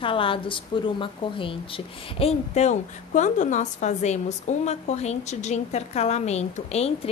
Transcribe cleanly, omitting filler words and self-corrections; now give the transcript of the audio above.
Intercalados por uma corrente. Então, quando nós fazemos uma corrente de intercalamento entre